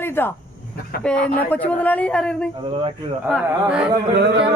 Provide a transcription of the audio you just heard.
കേട്ടോ. പിന്നെ കൊച്ചു മുതലാളി ആരായിരുന്നു?